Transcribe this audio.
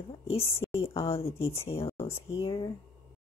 You see all the details here.